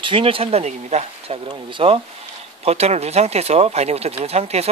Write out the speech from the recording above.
주인을 찾는다는 얘기입니다. 자, 그러면 여기서 버튼을 누른 상태에서, 바인딩 버튼 누른 상태에서.